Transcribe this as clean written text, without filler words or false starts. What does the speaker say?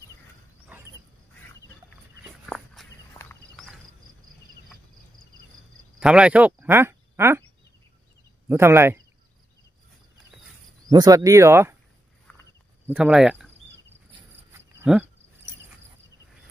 ทำอะไรโชคฮะฮะ หนูทำอะไร หนูสวัสดีเหรอ หนูทำอะไรอ่ะ ฮะ